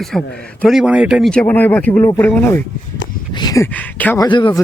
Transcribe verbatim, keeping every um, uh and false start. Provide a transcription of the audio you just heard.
সব থোড়ি বানায়, এটা নিচে বানাবে, বাকিগুলো ওপরে বানাবে। খ্যাপা যেত।